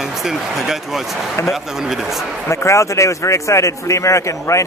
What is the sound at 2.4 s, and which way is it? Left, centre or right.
Speech, left.